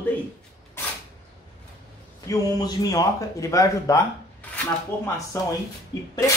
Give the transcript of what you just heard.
Aí. E o húmus de minhoca, ele vai ajudar na formação aí e